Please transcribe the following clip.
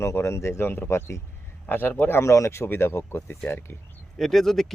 মনে করেন যে যন্ত্রপাতি আসার পরে আমরা অনেক সুবিধা ভোগ করতেছি আর কি। এটা যদি।